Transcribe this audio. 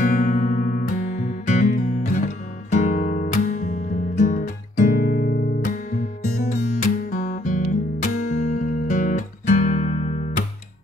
(no speech)